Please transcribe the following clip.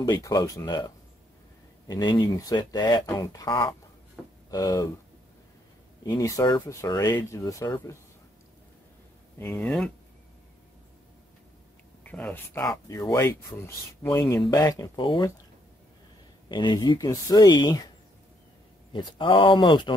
Be close enough. And then you can set that on top of any surface or edge of the surface and try to stop your weight from swinging back and forth. And as you can see, it's almost on.